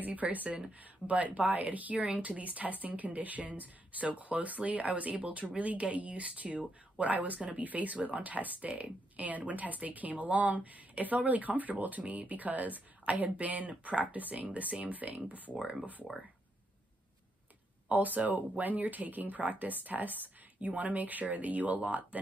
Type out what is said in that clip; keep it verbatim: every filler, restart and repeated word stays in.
Person, but by adhering to these testing conditions so closely, I was able to really get used to what I was gonna be faced with on test day. And when test day came along, it felt really comfortable to me because I had been practicing the same thing before and before. Also, when you're taking practice tests, you wanna make sure that you allot the